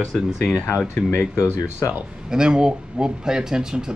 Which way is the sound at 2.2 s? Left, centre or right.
Right.